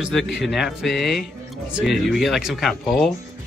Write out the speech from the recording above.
Here's the kunafe. Let's see, do we get like some kind of pole?